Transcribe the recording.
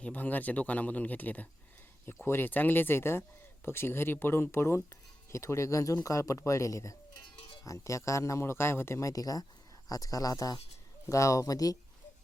हे भंगारच्या दुकानामधून घेतले. तर हे खोरे चांगलेच आहेत. पक्षी घरी पडून पडून हे थोडे गंजून काळपट पडलेले आहेत. आणि त्या कारणामुळं काय होते माहिती का, आजकाल आता गावामध्ये.